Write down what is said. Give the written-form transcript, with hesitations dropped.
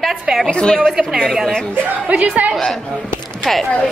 That's fair because we always get Panera together. What'd you say? Okay.